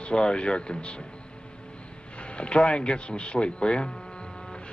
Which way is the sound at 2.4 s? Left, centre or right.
Left.